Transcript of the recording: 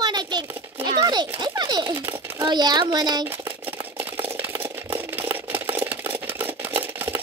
One, I think. Yeah. I got it. I got it. Oh yeah, I'm winning.